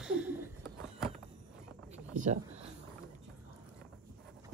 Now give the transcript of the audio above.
Isa.